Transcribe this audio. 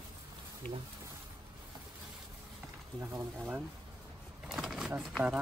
Hilang. Hilang kawan-kawan. Kita sekarang.